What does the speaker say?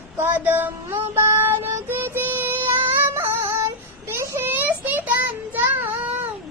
কদম মুবারক যে আমার বেহেশতি তানজান।